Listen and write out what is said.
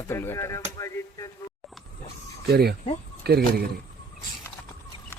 കേട്ടോ. കയറിയോ? കയറി കയറി കയറി.